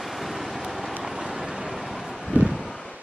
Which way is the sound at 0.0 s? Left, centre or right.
Centre.